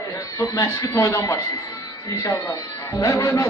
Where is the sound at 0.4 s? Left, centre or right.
Left.